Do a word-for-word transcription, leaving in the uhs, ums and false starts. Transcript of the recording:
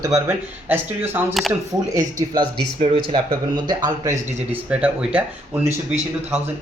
পারবেন। Stereo sound system, full H D plus display রয়েছে ল্যাপটপের মধ্যে। আলট্রা এইচডি যে ডিসপ্লেটা, ওইটা উনিশশো বিশ ইন্টু থাউজেন্ড।